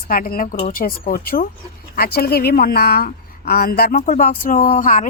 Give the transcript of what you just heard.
గార్డెన్లో గ్రో చేసుకోవచ్చు. యాక్చువల్గా ఇవి మొన్న థర్మాకోల్ బాక్స్లో హార్వెస్ట్.